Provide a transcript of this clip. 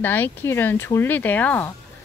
나이킬은 졸리대요.